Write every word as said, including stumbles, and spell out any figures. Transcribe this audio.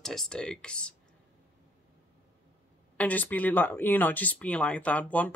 Statistics. And just be like, you know, just be like that one.